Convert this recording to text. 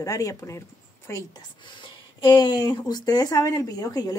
Llorar y a poner feitas. Ustedes saben el video que yo les